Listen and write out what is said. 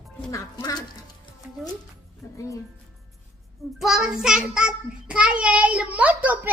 หนักมาก Papa zegt dat ga je hele mond op.